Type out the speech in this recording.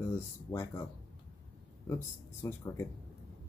Goes wacko. Oops, this one's crooked.